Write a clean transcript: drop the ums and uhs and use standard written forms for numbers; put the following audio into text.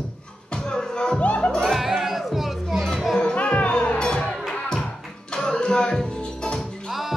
Yeah, let's go, let's go, let's go.